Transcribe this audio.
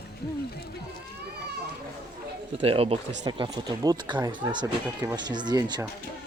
Tutaj obok jest taka fotobudka i tutaj sobie takie właśnie zdjęcia.